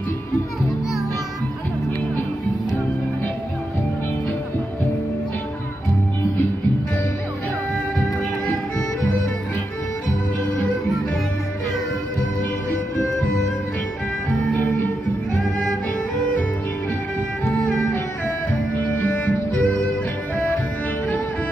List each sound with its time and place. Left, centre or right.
18.8 s music: left